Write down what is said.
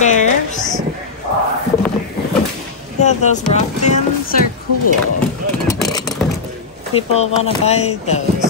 Bears. Yeah, those rock bands are cool. People want to buy those.